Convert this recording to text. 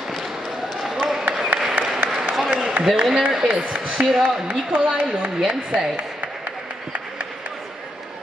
The winner is Shiro Nikolai Lund Jensen.